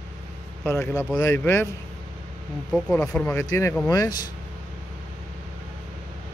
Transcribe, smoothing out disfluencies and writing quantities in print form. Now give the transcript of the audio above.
Para que la podáis ver un poco la forma que tiene, cómo es.